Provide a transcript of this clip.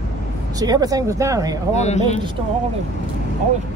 See, everything was down here. All the major store, all the.